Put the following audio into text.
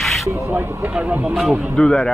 So I can put my rubber mount in. We'll do that.